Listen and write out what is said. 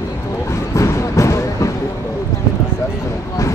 Sastanak.